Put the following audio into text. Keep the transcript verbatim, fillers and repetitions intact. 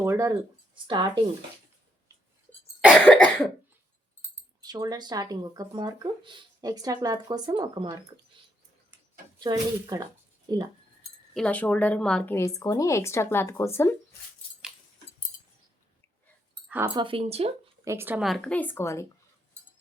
Shoulder starting shoulder starting ఒక mark, extra cloth కోసం ఒక మార్క్. చూడండి, ఇక్కడ ఇలా ఇలా షోల్డర్ మార్క్ వేసుకొని ఎక్స్ట్రా క్లాత్ కోసం half half inch extra mark వేసుకోవాలి.